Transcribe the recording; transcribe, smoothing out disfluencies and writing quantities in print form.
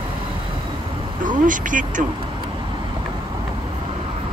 Rouge piéton.